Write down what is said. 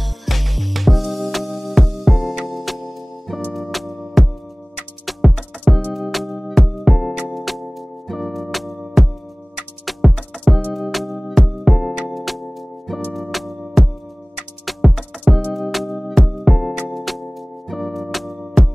(no speech)